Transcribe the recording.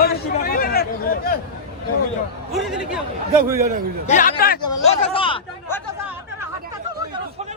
ঘুরিয়ে দিলে কি হবে? আপনার ও চাচা, ও চাচা, আপনারা হাতটা।